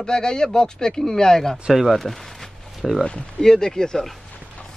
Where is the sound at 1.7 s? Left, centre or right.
Centre.